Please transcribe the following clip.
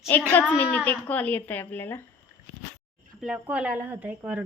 एकच मिनिट, एक कॉल येत आहे आपल्याला. आपला कॉल आला होता एक.